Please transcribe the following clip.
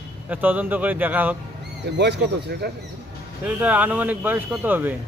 তদন্ত করে দেখা হোক। এর বয়স কত ছেলেটার? ছেলেটার আনুমানিক বয়স কত হবে?